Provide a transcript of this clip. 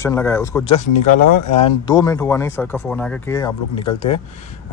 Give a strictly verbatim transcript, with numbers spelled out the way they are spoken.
लगा है उसको जस्ट निकाला एंड दो मिनट हुआ नहीं, सर का फ़ोन आ गया कि आप लोग निकलते हैं।